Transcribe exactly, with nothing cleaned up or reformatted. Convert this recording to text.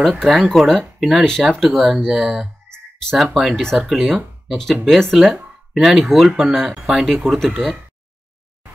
கிராங்கோட பின்னாடி ஷாஃப்ட்டுக்கு வரைஞ்ச snap point சர்க்கிளையும் next பேஸில் பின்னாடி ஹோல்ட் பண்ண பாயிண்ட்டையும் கொடுத்துட்டு.